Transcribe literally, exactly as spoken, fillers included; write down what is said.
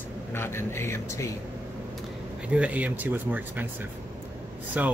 not an A M T. I knew the A M T was more expensive. So.